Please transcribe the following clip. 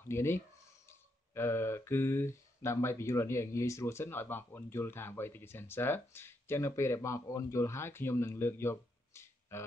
គ្នានេះគឺដើម្បីពន្យល់នេះឲ្យងាយស្រួលសិនឲ្យបងប្អូនយល់ថាអ្វីទៅជា sensor។ អញ្ចឹងនៅពេលដែលបងប្អូនយល់ហើយខ្ញុំនឹងលើកយក